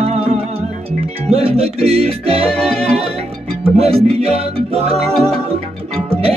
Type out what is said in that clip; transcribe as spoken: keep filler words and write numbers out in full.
No estoy triste, no es mi llanto.